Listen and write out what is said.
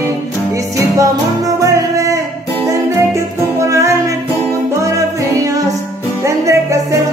Y si tu amor no vuelve, tendré que conformarme con fotografías. Tendré que hacer.